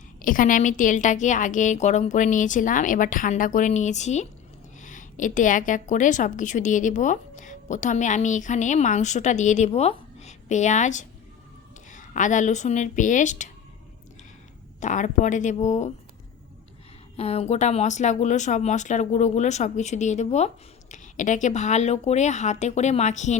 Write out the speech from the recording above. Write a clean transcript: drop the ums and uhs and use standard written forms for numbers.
এখানে আমি তেলটাকে আগে গরম করে নিয়েছিলাম, এবার ঠান্ডা করে নিয়েছি। এতে এক এক করে সব কিছু দিয়ে দেব। প্রথমে আমি এখানে মাংসটা দিয়ে দেব, পেঁয়াজ, আদা রসুনের পেস্ট, তারপরে দেব গোটা মশলাগুলো, সব মশলার গুঁড়োগুলো সব কিছু দিয়ে দেবো। এটাকে ভালো করে হাতে করে মাখিয়ে।